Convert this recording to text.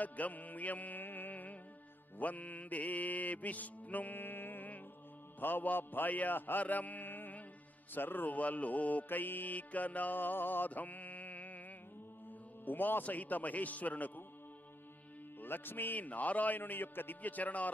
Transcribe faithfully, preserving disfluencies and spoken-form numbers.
గమ్యం వందే విష్ణుం భవభయహరం సర్వలోకైకనాథం. ఉమాసహిత మహేశ్వరునకు లక్ష్మీనారాయణుని యొక్క దివ్య చరణార.